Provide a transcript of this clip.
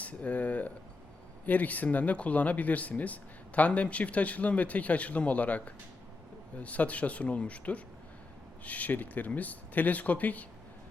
Her ikisinden de kullanabilirsiniz. Tandem çift açılım ve tek açılım olarak satışa sunulmuştur şişeliklerimiz. Teleskopik.